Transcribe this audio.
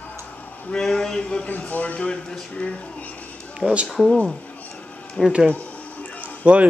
Really looking forward to it this year. That's cool. Okay. Love you.